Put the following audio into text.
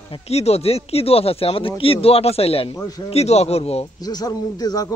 কি দোয়া, যে কি দোয়া চাচ্ছেন আমাদের, কি দোয়াটা চাইলেন, কি দোয়া করব? যে স্যার মুখ দিয়ে যা।